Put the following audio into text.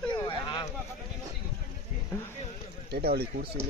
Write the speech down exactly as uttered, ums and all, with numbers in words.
ટેટા ઓલી ખુરશી.